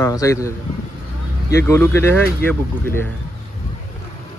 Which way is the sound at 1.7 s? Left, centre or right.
Centre.